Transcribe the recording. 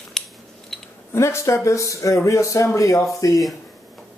The next step is reassembly of the